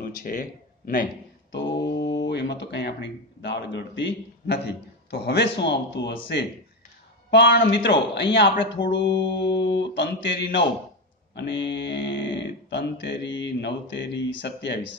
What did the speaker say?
છે નહીં, તો એમાં તો કંઈ આપણી દાળ ગળતી નથી. તો હવે શું આવતું હશે? પણ મિત્રો, અહીંયા આપણે થોડું 3 તેરી 9 અને 3 તેરી 9 તેરી 27.